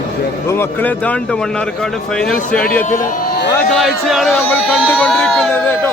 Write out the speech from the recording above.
അപ്പൊ മക്കളെ, ദാണ്ട് മണ്ണാർക്കാട് ഫൈനൽ സ്റ്റേഡിയത്തിലെ ആ കാഴ്ചയാണ് നമ്മൾ കണ്ടുകൊണ്ടിരിക്കുന്നത് കേട്ടോ.